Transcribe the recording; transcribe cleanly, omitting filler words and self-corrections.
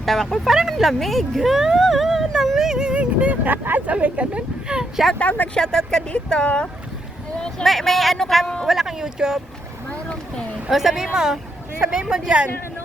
Tawa ko, parang ang lamig. Ah, lamig. Sabi ka nun. Shout out, nag-shout out ka dito. May ano ka, wala kang YouTube. Mayroon te. O sabi mo dyan.